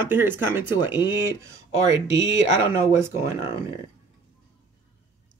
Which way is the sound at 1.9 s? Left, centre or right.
Right.